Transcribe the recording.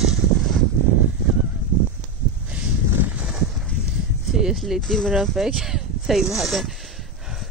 Seriously इतनी बर्फ़ है कि सही बात है।